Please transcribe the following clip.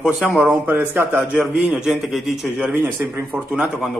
Possiamo rompere le scatole a Gervinho, gente che dice Gervinho è sempre infortunato quando